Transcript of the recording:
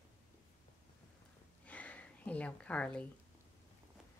Hello, Carly.